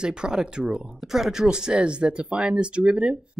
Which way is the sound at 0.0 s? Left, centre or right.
Centre.